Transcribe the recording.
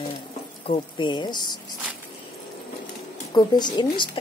Gobis. Gobis ini.